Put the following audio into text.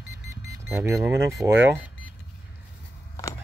Probably aluminum foil.